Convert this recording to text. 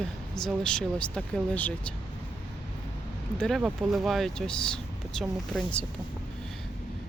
Залишилось, так і лежить. Дерева поливають ось по цьому принципу.